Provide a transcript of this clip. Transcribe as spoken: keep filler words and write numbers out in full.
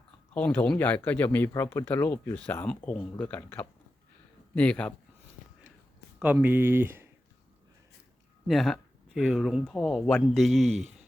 ห้องโถงใหญ่ก็จะมีพระพุทธรูปอยู่สามองค์ด้วยกันครับ นี่ครับ ก็มี เนี่ยฮะชื่อหลวงพ่อวันดี